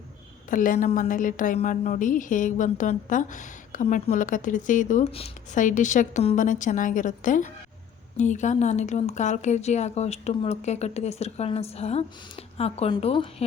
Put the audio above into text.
ಪಲ್ಯನ ಮನೇಲಿ ಟ್ರೈ ಮಾಡಿ ನೋಡಿ, ಹೇಗೆ ಬಂತು ಅಂತ ಕಮೆಂಟ್ ಮೂಲಕ ತಿಳಿಸಿ. ಇದು ಸೈಡ್ ಡಿಶಾಗಿ ತುಂಬಾ ಚೆನ್ನಾಗಿರುತ್ತೆ. ಈಗ ನಾನಿಲ್ಲಿ ಒಂದು 1/4 kg ಆಗೋವಷ್ಟು ಮೊಳಕೆ ಕಟ್ಟಿದ ಹೆಸರು ಕಾಳನ್ನ ಸಹ ಹಾಕ್ಕೊಂಡು.